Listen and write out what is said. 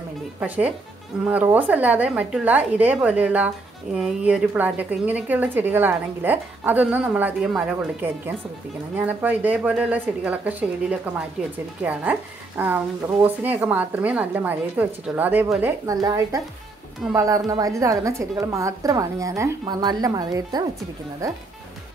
വേണ്ടി. പക്ഷേ റോസ് അല്ലാതെ മറ്റുള്ള ഇതേപോലെയുള്ള ഈ ഒരു പ്ലാന്റൊക്കെ ഇങ്ങനെയൊക്കെയുള്ള ചെടികളാണെങ്കിൽ അതൊന്നും നമ്മളധികം മഴ കൊള്ളിക്കാതിരിക്കാൻ ശ്രദ്ധിക്കണം. ഞാനപ്പോൾ ഇതേപോലെയുള്ള ചെടികളൊക്കെ ഷെയ്ഡിലൊക്കെ മാറ്റി വെച്ചിരിക്കുകയാണ്. റോസിനെയൊക്കെ മാത്രമേ നല്ല മഴയത്ത് വെച്ചിട്ടുള്ളൂ. അതേപോലെ നല്ലതായിട്ട് വളർന്ന വലുതാകുന്ന ചെടികൾ മാത്രമാണ് ഞാൻ നല്ല മഴയത്ത് വെച്ചിരിക്കുന്നത്.